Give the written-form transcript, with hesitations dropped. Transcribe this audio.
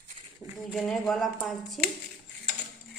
দুজনের গলা পাচ্ছি।